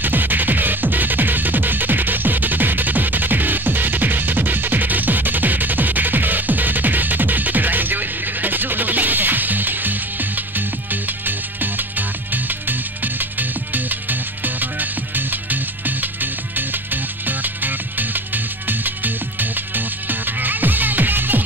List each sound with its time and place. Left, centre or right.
0.0 s music: right